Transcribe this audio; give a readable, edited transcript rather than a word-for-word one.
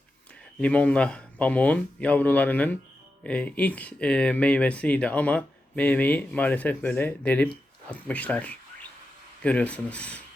Limonla pamuğun yavrularının ilk meyvesiydi ama meyveyi maalesef böyle delip atmışlar. Görüyorsunuz.